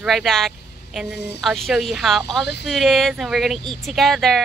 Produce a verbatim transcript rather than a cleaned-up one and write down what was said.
Right back, and then I'll show you how all the food is, and we're gonna eat together.